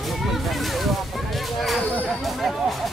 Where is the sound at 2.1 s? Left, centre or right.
Centre.